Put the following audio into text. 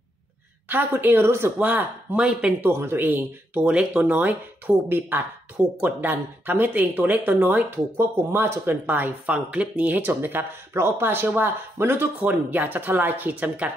ถ้าคุณเองรู้สึกว่าไม่เป็นตัวของตัวเอง ตัวเล็กตัวน้อย ถูกบีบอัด ถูกกดดันทำให้ตัวเองตัวเล็กตัวน้อย ถูกควบคุมมากจนเกินไป ฟังคลิปนี้ให้จบนะครับ เพราะโอป้าเชื่อว่ามนุษย์ทุกคนอยากจะทลายขีดจำกัด